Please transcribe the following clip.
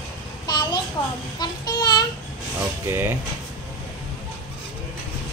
पहले कॉम करते हैं। ओके।